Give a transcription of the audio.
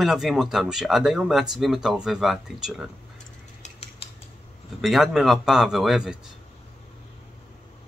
מלווים אותנו, שעד היום מעצבים את ההווה והעתיד שלנו. וביד מרפאה ואוהבת.